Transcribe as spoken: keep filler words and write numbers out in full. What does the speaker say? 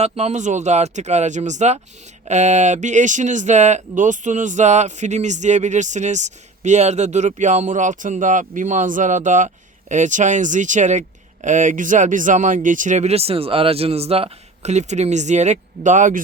Donatmamız oldu artık aracımızda. Ee, bir eşinizle, dostunuzla film izleyebilirsiniz. Bir yerde durup yağmur altında, bir manzarada e, çayınızı içerek e, güzel bir zaman geçirebilirsiniz aracınızda. Klip film izleyerek daha güzel.